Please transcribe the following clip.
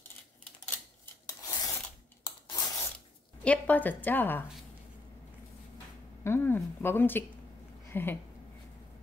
예뻐졌죠? 먹음직.